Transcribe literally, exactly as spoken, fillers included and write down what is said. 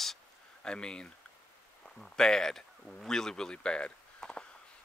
I mean, bad. Really, really bad.